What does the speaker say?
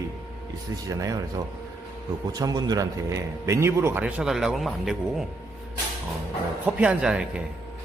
있으시잖아요. 그래서 그 고참분들한테 맨입으로 가르쳐 달라고 하면 안 되고, 뭐 커피 한 잔 이렇게.